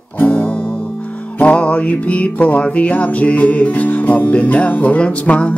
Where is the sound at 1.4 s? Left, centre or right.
Left.